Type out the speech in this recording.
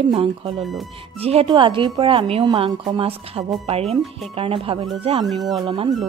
মাংস ল'লোঁ। যিহেতু আজিৰ পৰা আমিও মাংস মাছ খাব পাৰিম, সেইকাৰণে ভাবিলোঁ যে আমিও অলপমান লৈ।